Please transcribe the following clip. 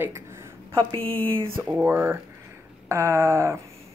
Like puppies or